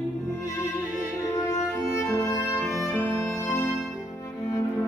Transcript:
(no speech)